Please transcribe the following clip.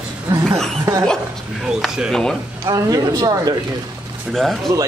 What? Oh shit. You know what? Yeah, them shit is dirty. Yeah. Look like.